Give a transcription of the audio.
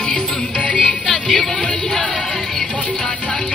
सुंदरी.